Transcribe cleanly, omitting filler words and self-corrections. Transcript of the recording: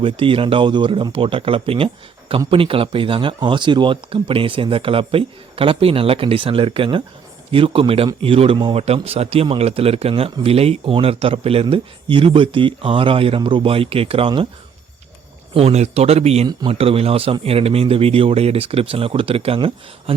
22வது வருடம் போட்ட கலப்பைங்க. கம்பெனி கலப்பை தாங்க. ஆசீர்வாத் கம்பெனியை சேர்ந்த கலப்பை. கலப்பை நல்ல கண்டிஷனில் இருக்குங்க. இருக்கும் இடம் ஈரோடு மாவட்டம் சத்தியமங்கலத்தில் இருக்குங்க. விலை ஓனர் தரப்பிலிருந்து 26,000 ரூபாய் கேட்குறாங்க. ஓனர் தொடர்பு எண் மற்றும் விலாசம் இரண்டுமே இந்த வீடியோவுடைய டிஸ்கிரிப்ஷனில் கொடுத்துருக்காங்க.